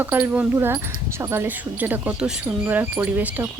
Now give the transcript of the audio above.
সকাল বন্ধুরা, সকালের সূর্যটা কত সুন্দর আর পরিবেশটাও।